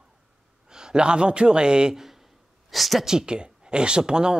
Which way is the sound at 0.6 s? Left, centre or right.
Centre.